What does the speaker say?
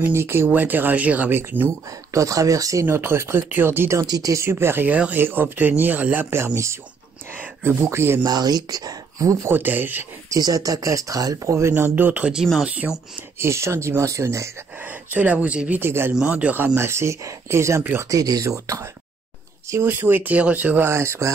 Communiquer ou interagir avec nous doit traverser notre structure d'identité supérieure et obtenir la permission. Le bouclier marique vous protège des attaques astrales provenant d'autres dimensions et champs dimensionnels. Cela vous évite également de ramasser les impuretés des autres. Si vous souhaitez recevoir un soin